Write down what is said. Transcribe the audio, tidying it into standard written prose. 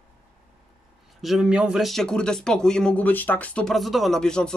Żebym miał wreszcie, kurde, spokój i mógł być tak stuprocentowo na bieżąco.